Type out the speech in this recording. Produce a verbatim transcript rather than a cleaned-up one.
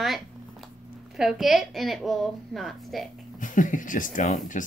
Poke it and it will not stick. Just don't. Just.